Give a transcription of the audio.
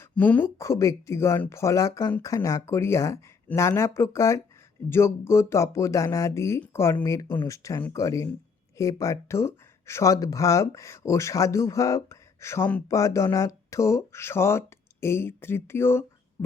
মুমুক্ষু ব্যক্তিগণ ফলাকাঙ্ক্ষা না করিয়া নানা প্রকার যজ্ঞ তপদানাদি কর্মের অনুষ্ঠান করেন। হে পার্থ, সদ্ভাব ও সাধুভাব সম্পাদনার্থ সৎ এই তৃতীয়।